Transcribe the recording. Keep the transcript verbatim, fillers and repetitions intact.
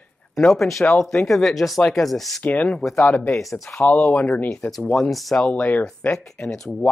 An open shell, think of it just like as a skin without a base. It's hollow underneath. It's one cell layer thick and it's